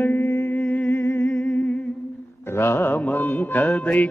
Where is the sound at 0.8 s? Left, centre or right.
Left.